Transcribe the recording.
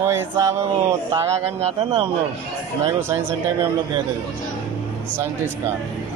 वो हिसाब है, वो तारागंज जाते हैं ना हम लोग, नेहरू साइंस सेंटर में हम लोग गए थे साइंटिस्ट का।